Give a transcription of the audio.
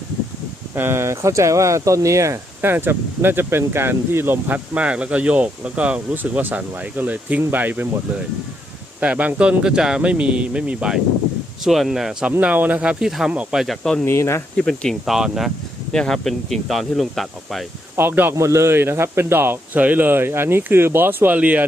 เข้าใจว่าต้นนี้น่าจะเป็นการที่ลมพัดมากแล้วก็โยก แล้วก็รู้สึกว่าสั่นไหวก็เลยทิ้งใบไปหมดเลย แต่บางต้นก็จะไม่มีใบ ส่วนสำเนานะครับที่ทำออกไปจากต้นนี้นะที่เป็นกิ่งตอนนะเนี่ยครับเป็นกิ่งตอนที่ลุงตัดออกไป ออกดอกหมดเลยนะครับ เป็นดอกเฉยเลย อันนี้คือบอสวาเลีย